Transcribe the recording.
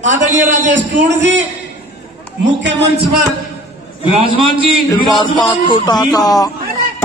आदरणीय राजेश टूण जी मुख्य मंच पर विराजमान जी। इस बार 5 फुटा का।